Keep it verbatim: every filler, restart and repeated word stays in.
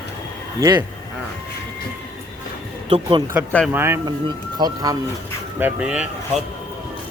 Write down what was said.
เย่ ทุกคนเข้าใจไหมมันเขาทำแบบนี้เขา